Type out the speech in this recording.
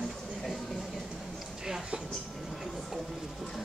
要。